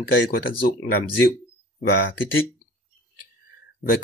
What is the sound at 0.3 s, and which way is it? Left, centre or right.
Speech, left.